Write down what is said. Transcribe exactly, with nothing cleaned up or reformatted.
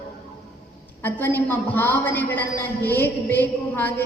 ಅಥವಾ ನಿಮ್ಮ ಭಾವನೆಗಳನ್ನು ಹೇಗೆ ಬೇಕು ಹಾಗೆ.